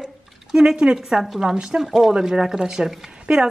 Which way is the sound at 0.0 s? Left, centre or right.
Centre.